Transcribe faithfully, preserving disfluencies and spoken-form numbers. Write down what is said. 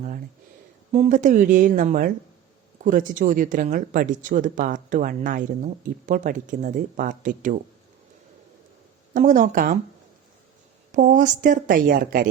മുമ്പത്തെ വീഡിയോയിൽ നമ്മൾ കുറച്ച് ചോദ്യോത്തരങ്ങൾ പഠിച്ചു. അത് പാർട്ട് വൺ ആയിരുന്നു. ഇപ്പോൾ പഠിക്കുന്നത് പാർട്ട് ടു. നമുക്ക് നോക്കാം. പോസ്റ്റർ തയ്യാർ കരേ.